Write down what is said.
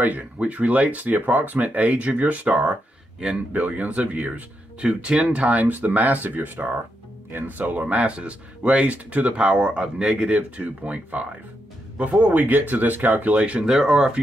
Which relates the approximate age of your star, in billions of years, to 10 times the mass of your star, in solar masses, raised to the power of negative 2.5. Before we get to this calculation, there are a few